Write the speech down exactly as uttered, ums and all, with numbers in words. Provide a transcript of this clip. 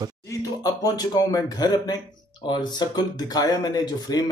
जी तो अब पहुंच चुका हूं मैं घर अपने और सबको दिखाया मैंने जो फ्रेम।